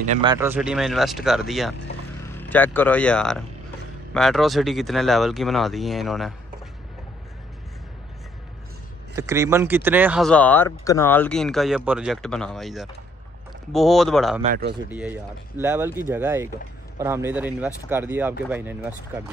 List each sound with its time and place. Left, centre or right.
0.0 s speech: right
0.3 s speech: centre
9.1 s speech: centre
14.4 s speech: right
14.9 s speech: centre